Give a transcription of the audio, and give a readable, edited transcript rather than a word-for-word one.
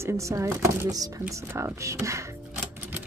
Inside this pencil pouch.